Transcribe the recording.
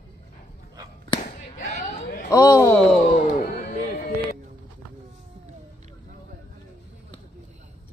Oh.